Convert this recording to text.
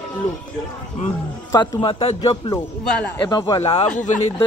Lo. Fatoumata Diop Lo. Voilà. Et ben voilà, vous venez.